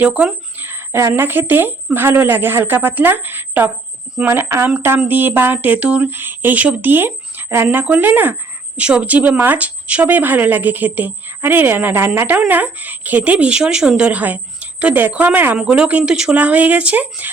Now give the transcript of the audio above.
এরকম রান্না খেতে ভালো লাগে, হালকা পাতলা টক, মানে আম টাম দিয়ে বা তেঁতুল এইসব দিয়ে রান্না করলে না সবজি বা মাছ সবই ভালো লাগে খেতে। আর এই রান্নাটাও না খেতে ভীষণ সুন্দর হয়। তো দেখো আমার আমগুলোও কিন্তু ছোলা হয়ে গেছে।